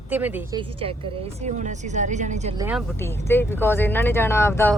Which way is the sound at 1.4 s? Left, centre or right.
Right.